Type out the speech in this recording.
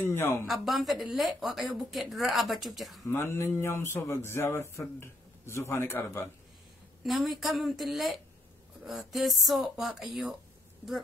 Abbaan fedhillee Waaqayyo bukkee dura dhaabbachuuf jira. ማንኛውም ሰው በእግዚአብሔር ፍርድ ዙፋን ይቀርባል። Namni kamumtillee teessoo Waaqayyoo dura.